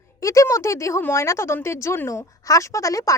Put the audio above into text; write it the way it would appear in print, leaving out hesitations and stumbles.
ইতিমধ্যে দেহ ময়না তদন্তের জন্য হাসপাতালে।